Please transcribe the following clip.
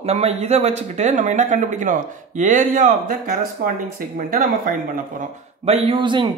நம்ம இதை வச்சுக்கிட்டு நம்ம என்ன கண்டுபிடிக்கணும்? Area of the corresponding செக்மெண்ட்டை நம்ம ஃபைண்ட் பண்ண போகிறோம். By using